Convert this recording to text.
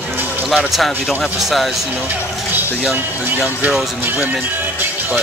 A lot of times we don't emphasize, you know, the young girls and the women, but